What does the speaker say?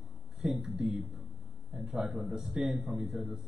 think deep and try to understand from each other.